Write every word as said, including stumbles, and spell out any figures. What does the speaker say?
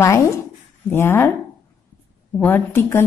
Why? They are vertical.